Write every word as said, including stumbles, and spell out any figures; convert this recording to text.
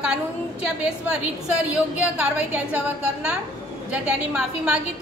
कानूनच्या बेसवर रीतसर योग्य कारवाई त्यांच्यावर करणार. जर त्यांनी माफी मागितली.